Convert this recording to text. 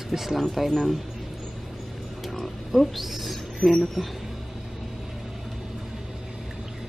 Squeeze lang tayo ng, oops, meron pa.